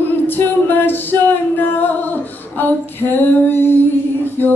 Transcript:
To my shore now, I'll carry your.